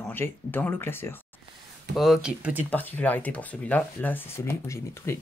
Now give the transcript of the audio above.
Rangé dans le classeur. Ok, petite particularité pour celui-là, là c'est celui où j'ai mis tous les